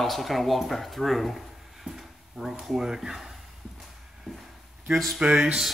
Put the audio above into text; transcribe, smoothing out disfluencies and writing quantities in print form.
I'll kind of walk back through real quick. Good space.